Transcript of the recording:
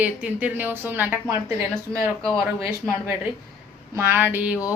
ತಿಂತೀರಿ ನೀವು, ಸುಮ್ಮನೆ ನಾಟಕ ಮಾಡ್ತೀರಿ ಏನೋ. ಸುಮ್ಮನೆ ರೊಕ್ಕ ಹೊರಗೆ ವೇಸ್ಟ್ ಮಾಡಬೇಡ್ರಿ ಮಾಡಿ.